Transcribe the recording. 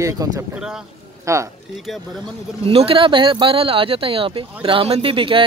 ये कॉन्सेप्ट है। हाँ ठीक है, ब्राह्मण उधर नुकरा बहरहाल आ जाता है यहाँ पे, ब्राह्मण भी बिका है।